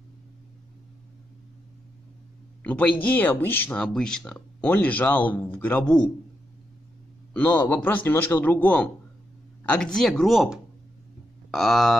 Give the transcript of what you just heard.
Ну, по идее, обычно он лежал в гробу. Но вопрос немножко в другом. А где гроб? А.